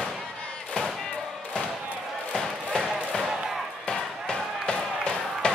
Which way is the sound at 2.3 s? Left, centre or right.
Centre.